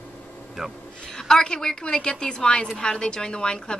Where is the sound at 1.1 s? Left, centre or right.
Centre.